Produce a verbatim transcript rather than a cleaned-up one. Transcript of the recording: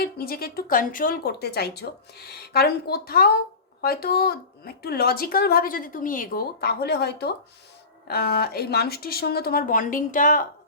নিজেকে একটু কন্ট্রোল করতে চাইছো, কারণ কোথাও হয়তো একটু লজিক্যালভাবে যদি তুমি এগোও, তাহলে হয়তো এই মানুষটির সঙ্গে তোমার বন্ডিংটা।